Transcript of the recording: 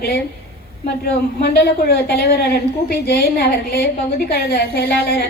மற்றும் மண்டல குழு தலைவர் அண்ணன் கூபி ஜெயின் அவர்களே, பகுதி கழக செயலாளர்.